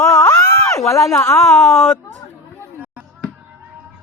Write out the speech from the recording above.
Ay, wala na, out.